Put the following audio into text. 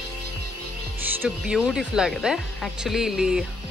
ಇಷ್ಟು ಬ್ಯೂಟಿಫುಲ್ ಆಗಿದೆ ಆ್ಯಕ್ಚುಲಿ ಇಲ್ಲಿ.